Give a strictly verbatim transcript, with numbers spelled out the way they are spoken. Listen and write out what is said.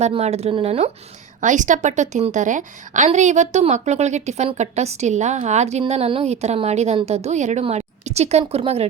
ಮಾಡಿದ್ರು ನಾನು ಇಷ್ಟಪಟ್ಟು ತಿಂತಾರೆ. ಅಂದರೆ ಇವತ್ತು ಮಕ್ಳುಗಳಿಗೆ ಟಿಫನ್ ಕಟ್ಟೋಷ್ಟಿಲ್ಲ, ಆದ್ದರಿಂದ ನಾನು ಈ ಥರ ಮಾಡಿದಂಥದ್ದು. ಎರಡು ಮಾಡಿ ಚಿಕನ್ ಕುರ್ಮಾಗೆ ರೆಡಿ.